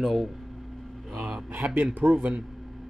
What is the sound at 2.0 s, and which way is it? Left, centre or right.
Speech, right.